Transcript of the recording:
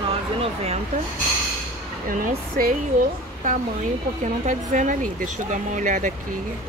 9,90. Eu não sei o tamanho porque não tá dizendo ali. Deixa eu dar uma olhada aqui.